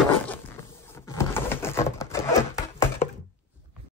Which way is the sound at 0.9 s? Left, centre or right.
Left.